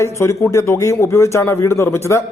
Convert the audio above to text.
സ്വരുക്കൂട്ടിയ തുകയും ഉപയോഗിച്ചാണ് വീട് നിർമ്മിച്ചത്.